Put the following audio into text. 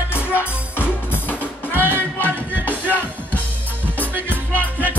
Everybody get jumped. Niggas try to catch.